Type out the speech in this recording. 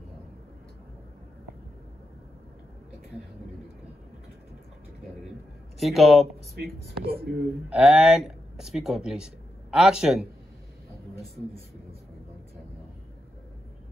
I can't handle it. Take that again. Speak up. Speak up. And speak up, please. Action. I've been wrestling these feelings for a long time now.